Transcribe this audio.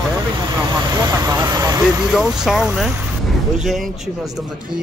Né? Devido ao sal, né? Oi, gente, nós estamos aqui.